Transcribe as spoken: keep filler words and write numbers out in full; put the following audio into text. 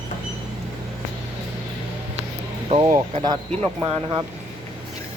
รอกระดาษปริ้นออกมานะครับ